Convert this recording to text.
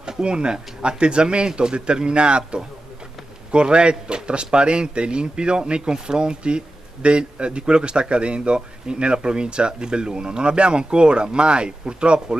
Un atteggiamento determinato, corretto, trasparente e limpido nei confronti di quello che sta accadendo nella provincia di Belluno. Non abbiamo ancora mai, purtroppo,